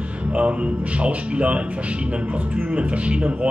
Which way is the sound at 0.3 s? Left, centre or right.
Right.